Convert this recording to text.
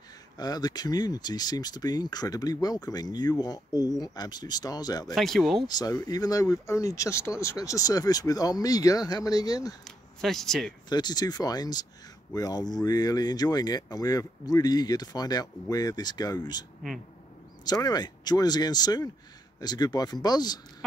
The community seems to be incredibly welcoming. You are all absolute stars out there. Thank you all. So even though we've only just started to scratch the surface with our meagre, how many again? 32. 32 finds. We are really enjoying it and we're really eager to find out where this goes. So anyway, join us again soon. It's a goodbye from Buzz.